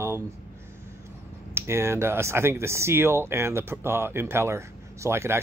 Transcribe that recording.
And I think the seal and the impeller, so I could